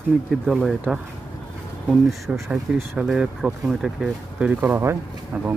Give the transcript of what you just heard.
প্রাথমিক বিদ্যালয় এটা 1937 সালে প্রথম এটাকে তৈরি করা হয় এবং।